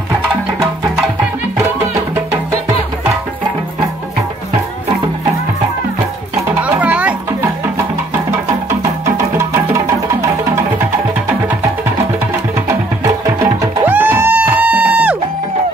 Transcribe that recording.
All right.